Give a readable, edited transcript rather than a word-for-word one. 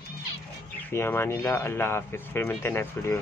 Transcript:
फ़ी अमानिल्लाह, अल्लाह हाफिज़। फिर मिलते हैं नेक्स्ट वीडियो।